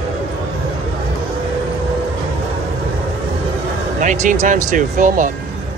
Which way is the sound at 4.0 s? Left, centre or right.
Right.